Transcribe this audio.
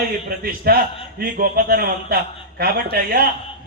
ఈ ప్రతిష్ట, ఈ గొప్పతనం అంతా. కాబట్టి అయ్యా,